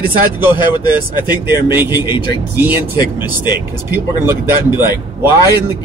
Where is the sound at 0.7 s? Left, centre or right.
Centre.